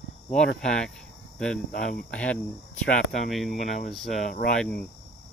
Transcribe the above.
Water pack that I hadn't strapped on me when I was riding.